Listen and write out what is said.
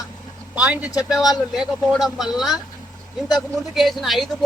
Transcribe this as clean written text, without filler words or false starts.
Point చెప్పేవాళ్ళు లేకపోవడం వలన ఇంతకు ముందుకు వేసిన 5.